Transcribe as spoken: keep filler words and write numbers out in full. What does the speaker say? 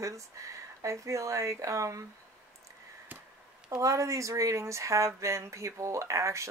I feel like, um, a lot of these readings have been people actually.